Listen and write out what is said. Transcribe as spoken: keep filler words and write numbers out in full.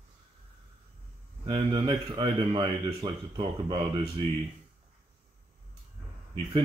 And the next item I just like to talk about is the the